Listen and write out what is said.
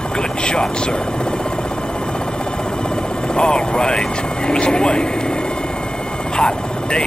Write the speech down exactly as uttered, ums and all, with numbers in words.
Good shot, sir. All right. Missile away. Hot damn.